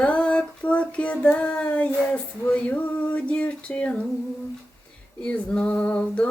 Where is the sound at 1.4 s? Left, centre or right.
Centre.